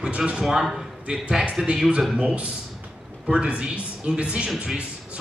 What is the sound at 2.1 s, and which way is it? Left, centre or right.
A man's voice, right.